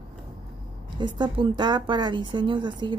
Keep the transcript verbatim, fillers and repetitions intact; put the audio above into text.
Esta puntada para diseños así.